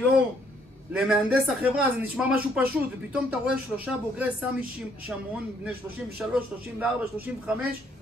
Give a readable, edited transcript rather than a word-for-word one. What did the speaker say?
למהנדס החברה, זה נשמע משהו פשוט, ופתאום אתה רואה שלושה בוגרי סמי שמעון, בני 33, 34, 35.